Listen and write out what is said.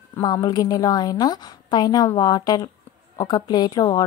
మామూలు గిన్నెలో అయినా పైన వాటర్ ఒక ప్లేట్లో.